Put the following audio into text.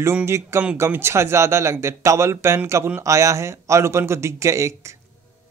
लुंगी कम गमछा ज्यादा लगता है। टॉवल पहन के अपन आया है और अपन को दिख गया एक।